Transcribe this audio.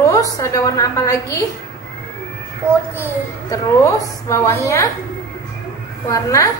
Terus ada warna apa lagi? Putih. Terus bawahnya warna?